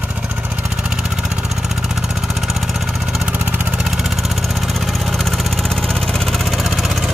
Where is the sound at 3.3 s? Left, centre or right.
Right.